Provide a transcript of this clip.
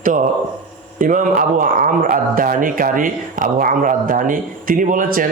তো ইমাম আবু আমর আদ-দানি, কারি আবু আমর আদ-দানি, তিনি বলেছেন।